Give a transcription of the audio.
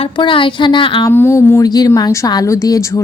তারপর এখানে আম্মু মুরগির মাংস আলু দিয়ে ঝোল।